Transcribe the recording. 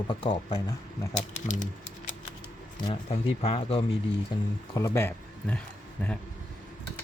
ประกอบไปนะครับ มัน นะทั้งที่พระก็มีดีกันคนละแบบนะฮะ